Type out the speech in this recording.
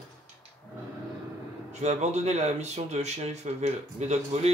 Je vais abandonner la mission de shérif Médoc Volé.